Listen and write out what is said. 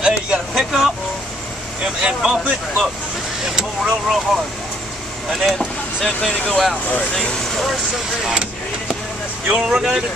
Hey, you got to pick up and bump it. Look, and pull real, real hard. And then same thing to go out. See? You want to run that?